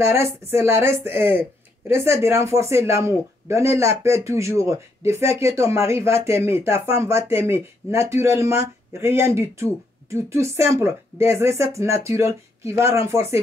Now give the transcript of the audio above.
C'est la recette de renforcer l'amour, donner la paix toujours, de faire que ton mari va t'aimer, ta femme va t'aimer naturellement, rien du tout, du tout simple, des recettes naturelles qui va renforcer.